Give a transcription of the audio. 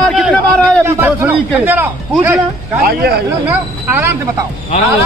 कितने बार आए अभी भोसड़ी के? पूछ ले। आराम से बताओ।